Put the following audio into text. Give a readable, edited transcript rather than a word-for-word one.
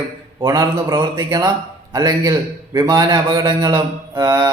ഉണർന്ന് പ്രവർത്തിക്കണം. അല്ലെങ്കിൽ വിമാന അപകടങ്ങളും.